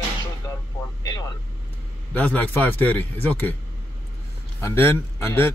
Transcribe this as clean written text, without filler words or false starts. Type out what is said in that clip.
Show that phone. Anyone. That's like 5:30. It's okay. And then.